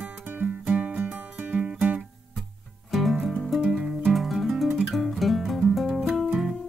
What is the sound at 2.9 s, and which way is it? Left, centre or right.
Music, centre.